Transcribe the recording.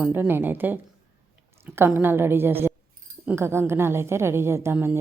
నేనైతే కంకణాలు రెడీ చేస్తాను. ఇంకా కంకణాలు అయితే రెడీ చేద్దామని.